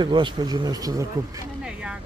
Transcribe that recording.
Gospođi nešto da kupi. Ne, ja.